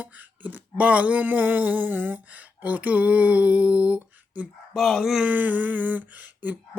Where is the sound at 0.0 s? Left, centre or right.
Right.